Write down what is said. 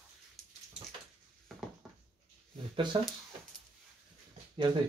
Lo dispersas y has de